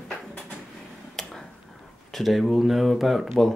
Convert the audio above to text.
Today we'll know about, well,